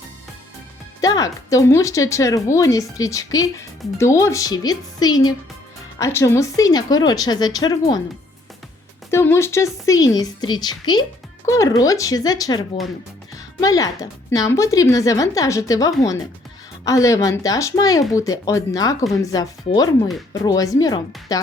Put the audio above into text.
Так, тому що червоні стрічки довші від синіх. А чому синя коротша за червону? Тому що сині стрічки коротші за червону. Малята, нам потрібно завантажити вагони, але вантаж має бути однаковим за формою, розміром та